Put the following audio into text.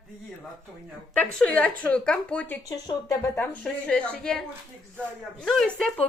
Їла, Тоня. Так що, а що, компотик чи що в тебе там щось Є ж є? компотик, зая, Ну і все.